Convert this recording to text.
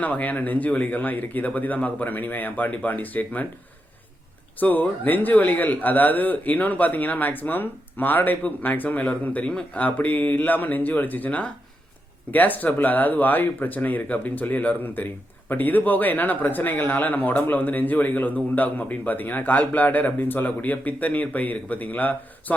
வகையான நெஞ்சு வலிகள்லாம் இருக்குது, இதை பற்றி தான் பார்க்க போகிறோம். எனிவே என் பாண்டி பாண்டி ஸ்டேட்மெண்ட். ஸோ நெஞ்சு வலிகள், அதாவது இன்னொன்று பார்த்தீங்கன்னா மேக்ஸிமம் மாரடைப்பு மேக்ஸிமம் எல்லாருக்கும் தெரியும். அப்படி இல்லாமல் நெஞ்சு வலிச்சிச்சுன்னா கேஸ் ட்ரபிள், அதாவது வாயு பிரச்சனை இருக்குது அப்படின்னு சொல்லி எல்லாருக்கும் தெரியும். பட் இது போக என்னென்ன பிரச்சனைகள்னால நம்ம உடம்புல வந்து நெஞ்சு வலிகள் வந்து உண்டாகும் அப்படின்னு பார்த்தீங்கன்னா, கால் பிளாடர் அப்படின்னு சொல்லக்கூடிய பித்த நீர் பை இருக்குது பார்த்தீங்களா. ஸோ